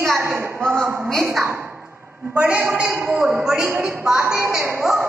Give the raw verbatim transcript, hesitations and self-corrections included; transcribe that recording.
गाते, वह हमेशा बड़े बड़े बोल, बड़ी बड़ी बातें है वो।